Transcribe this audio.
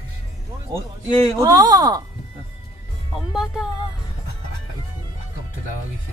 예, 어디? 엄마다. 아이고, 아까부터 나가기 싫어.